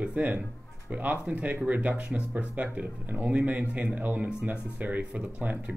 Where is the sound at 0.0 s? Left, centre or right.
Right.